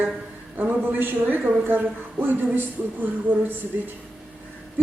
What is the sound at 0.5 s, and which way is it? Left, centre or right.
A woman's voice, right.